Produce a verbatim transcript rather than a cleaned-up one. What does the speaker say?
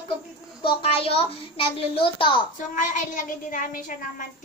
Ko po kayo nagluluto. So ngayon ay lalagay din namin siya ng mantika.